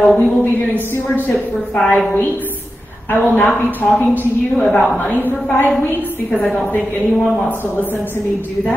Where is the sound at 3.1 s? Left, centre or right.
Left.